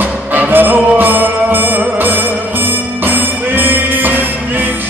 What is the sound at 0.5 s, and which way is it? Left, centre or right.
Music, right.